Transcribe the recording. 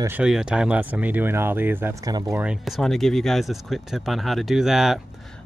I'll show you a time lapse of me doing all these. That's kind of boring. Just want to give you guys this quick tip on how to do that.